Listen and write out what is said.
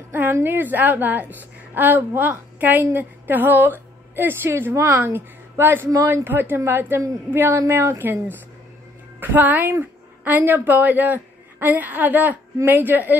News outlets are getting the whole issues wrong. What's more important about the real Americans? Crime and the border and other major